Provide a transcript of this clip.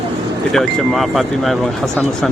এটা হচ্ছে মা ফাতিমা এবং হাসান হুসেন।